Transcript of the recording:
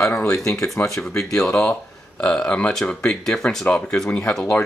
I don't really think it's much of a big deal at all, much of a big difference at all, because when you have the large